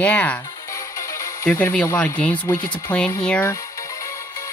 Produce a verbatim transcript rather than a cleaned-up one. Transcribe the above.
Yeah. There are gonna be a lot of games we get to play in here.